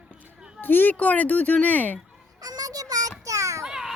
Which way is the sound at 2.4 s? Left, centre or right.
Right.